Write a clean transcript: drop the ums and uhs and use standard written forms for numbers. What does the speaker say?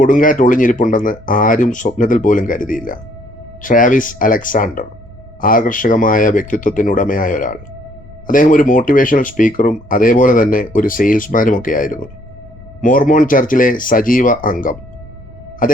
കൊടുങ്കാറ്റ് ഒളിഞ്ഞിരിപ്പുണ്ടെന്ന് ആരും സ്വപ്നത്തിൽ പോലും കരുതിയില്ല. ട്രാവിസ് അലക്സാണ്ടർ, ആകർഷകമായ വ്യക്തിത്വത്തിനുടമയായ ഒരാൾ. അദ്ദേഹം ഒരു മോട്ടിവേഷണൽ സ്പീക്കറും അതേപോലെ തന്നെ ഒരു സെയിൽസ്മാനുമൊക്കെ ആയിരുന്നു. മോർമോൺ ചർച്ചിലെ സജീവ അംഗം.